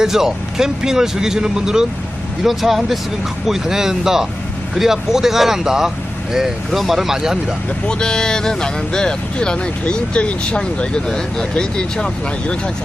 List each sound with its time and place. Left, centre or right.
0.0 s speech: centre
7.9 s speech: centre